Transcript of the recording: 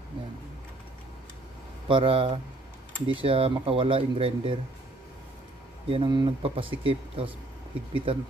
Yan. Para hindi siya makawala yung grinder. Yan ang nagpapasikip. Tapos higpitan.